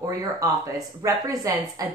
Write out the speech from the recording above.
or your office represents a